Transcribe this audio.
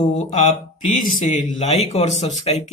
तो आप प्लीज इसे लाइक और सब्सक्राइब।